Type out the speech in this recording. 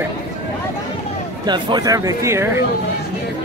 Now, the 4th Avenue Theater.